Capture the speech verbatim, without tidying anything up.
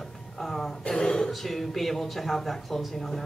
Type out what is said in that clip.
uh, and to be able to have that closing on their